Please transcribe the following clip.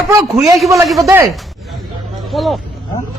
পৰা ঘূৰি আহিব লাগিব দেই।